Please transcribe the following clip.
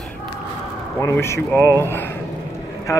I want to wish you all